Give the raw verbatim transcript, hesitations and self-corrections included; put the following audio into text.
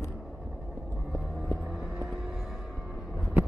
(no speech)